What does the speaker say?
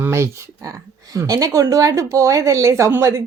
സമ്മതിച്ചു. എന്നെ കൊണ്ടുപോയിട്ട് പോയതല്ലേ, സമ്മതിച്ചു.